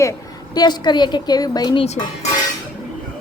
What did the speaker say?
Test કરીએ કે કેવી બની છે.